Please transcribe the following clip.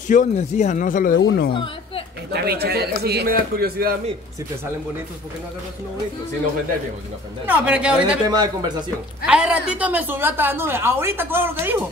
Hija, no solo de uno. Esta bicha, eso sí me da curiosidad a mí. Si te salen bonitos, ¿por qué no agarras uno bonito? Sin ofender, viejo, sin ofender. No, pero es que ahorita es el tema de conversación. Hace ratito me subió hasta la nube. Ahorita, ¿cuál es lo que dijo?